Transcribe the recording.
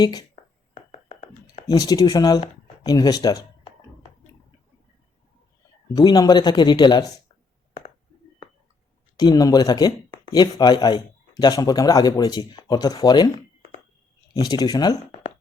Institutional investor, 2 নম্বরে থাকে retailers, 3 নম্বরে থাকে এফআইআই, যা সম্পর্কে আমরা আগে পড়েছি, অর্থাৎ ফরেন ইনস্টিটিউশনাল।